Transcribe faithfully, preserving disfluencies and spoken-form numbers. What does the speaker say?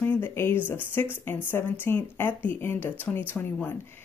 The ages of six and seventeen at the end of twenty twenty-one.